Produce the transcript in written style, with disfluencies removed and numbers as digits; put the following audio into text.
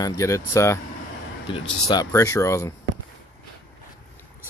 Can't get it to start pressurising.